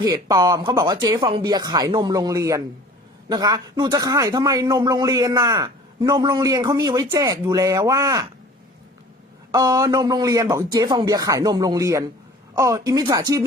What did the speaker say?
เพจปลอมเขาบอกว่าเจ๊ฟองเบียร์ขายนมโรงเรียน นะคะ หนูจะขายทำไมนมโรงเรียนน่ะ นมโรงเรียนเขามีไว้แจกอยู่แล้วว่า เออนมโรงเรียนบอกเจ๊ฟองเบียร์ขายนมโรงเรียนเอออิมิจฉาชีพ